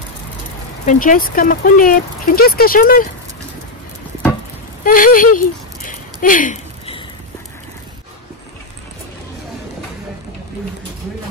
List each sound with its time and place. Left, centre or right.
0.8 s speech: left
4.8 s speech: left
5.9 s a sound: left